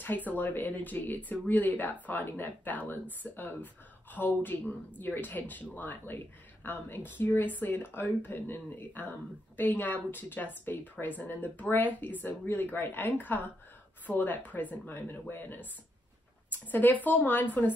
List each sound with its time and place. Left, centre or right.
0.0 s speech: left